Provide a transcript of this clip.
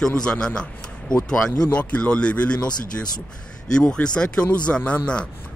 Ki ọnuzanana, otọ ayun nọ ki lọle bhe eli nọsi Jesu. Ibhokhan Esan ki ọnuzanana,